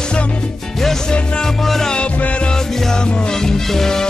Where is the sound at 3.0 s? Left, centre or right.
Left.